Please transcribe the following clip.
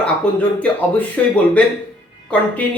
আপনজনকে অবশ্যই বলবেন কন্টিনিউ।